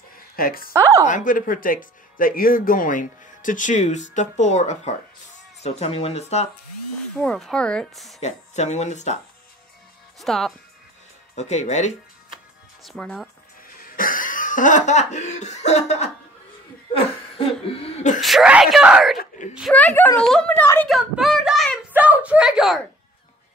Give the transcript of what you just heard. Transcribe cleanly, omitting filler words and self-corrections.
Hex, Oh! I'm going to predict that you're going to choose the Four of Hearts. So tell me when to stop. The Four of Hearts. Yeah, tell me when to stop. Stop. Okay, ready? Smart out. Triggered! Triggered! Illuminati confirmed! I am so triggered!